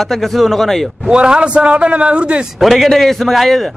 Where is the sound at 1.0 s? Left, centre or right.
Centre.